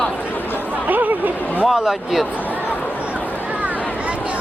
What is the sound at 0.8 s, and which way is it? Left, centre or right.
Chatter, right.